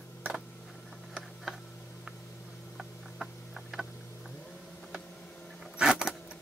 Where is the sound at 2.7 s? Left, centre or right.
Centre.